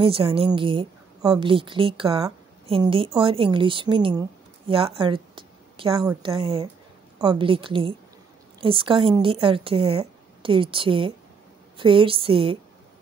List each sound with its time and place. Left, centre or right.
0.0 s a woman's voice: centre